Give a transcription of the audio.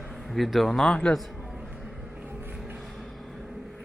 Відеонагляд.